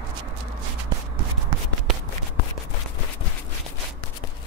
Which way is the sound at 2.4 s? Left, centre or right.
Left.